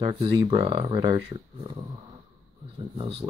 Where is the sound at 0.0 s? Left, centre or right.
Right.